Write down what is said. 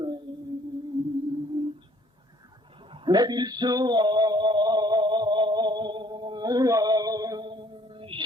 Ne bir söz.